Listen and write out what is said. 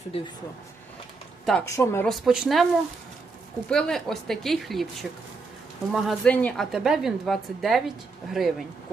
Сюди все. Так, що ми розпочнемо? Купили ось такий хлібчик. У магазині АТБ він 29 гривень.